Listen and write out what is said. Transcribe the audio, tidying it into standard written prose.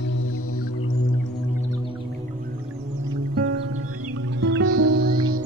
(no speech)